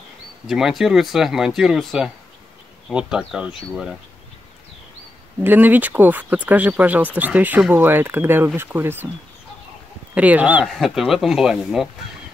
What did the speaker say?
Демонтируется, монтируется. Вот так, короче говоря. Для новичков подскажи, пожалуйста, что еще бывает, когда рубишь курицу? Режешь. А, это в этом плане, но...